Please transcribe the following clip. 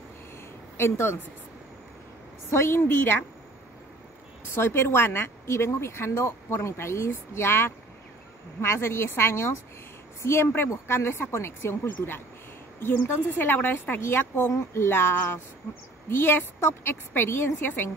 Entonces, soy Indira, soy peruana y vengo viajando por mi país ya más de 10 años, siempre buscando esa conexión cultural. Y entonces he elaborado esta guía con las 10 top experiencias en